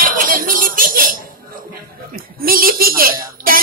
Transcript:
खेलेल मी लिपी के, मी लिपी के.